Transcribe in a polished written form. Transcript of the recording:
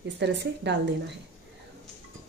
इस तरह से डाल देना है।